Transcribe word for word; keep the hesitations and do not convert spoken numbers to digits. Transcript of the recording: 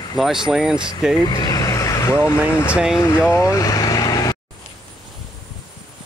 Nice landscaped, well-maintained yard.